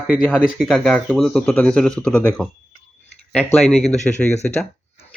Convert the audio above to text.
আকৃতি হাদিস কি কাকে কাকে বলে, তথ্যটা নিচের সূত্রটা দেখো, এক লাইনে কিন্তু শেষ হয়ে গেছে এটা।